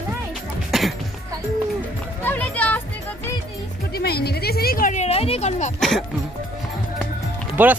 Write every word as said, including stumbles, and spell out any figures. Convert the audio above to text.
तपाईँले त्यो अस्तिको चाहिँ त्यो स्कुटीमा हिँडेको चाहिँ यसरी गरेर नै गर्नुभएको। बडा।